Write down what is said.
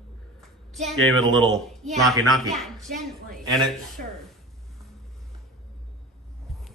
Gave it a little knocky knocky. Yeah, gently. And it sure.